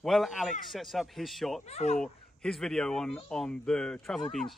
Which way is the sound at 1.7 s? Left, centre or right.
Centre.